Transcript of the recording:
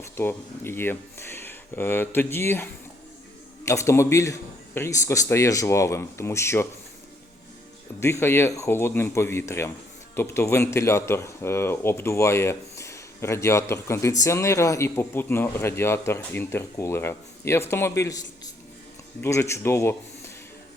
Авто є. Тоді автомобіль різко стає жвавим, тому що дихає холодним повітрям. Тобто вентилятор обдуває радіатор кондиціонера і попутно радіатор інтеркулера. І автомобіль дуже чудово.